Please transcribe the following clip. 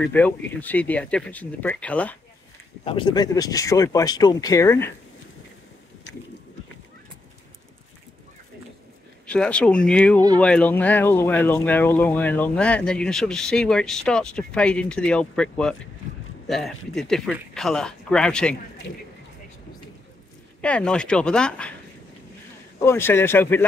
Rebuilt, you can see the difference in the brick colour. That was the bit that was destroyed by Storm Ciarán. So that's all new all the way along there, all the way along there, all the way along there. And then you can sort of see where it starts to fade into the old brickwork there with the different colour grouting. Yeah, nice job of that. I won't say let's hope it